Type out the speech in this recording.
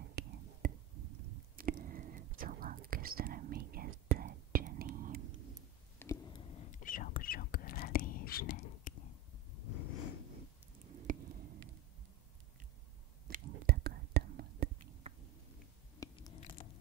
Neked. Szóval köszönöm még egyszer, Jenny. Sok-sok ölelés neked. Ennyit akartam mondani.